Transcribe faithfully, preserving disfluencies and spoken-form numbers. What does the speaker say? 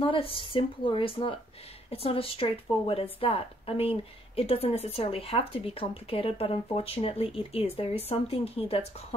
Not as simple, or it's not, it's not as straightforward as that. I mean, it doesn't necessarily have to be complicated, but unfortunately it is. There is something here that's